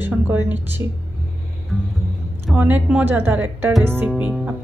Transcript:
করে নিচ্ছি। অনেক মজাদার একটা রেসিপি।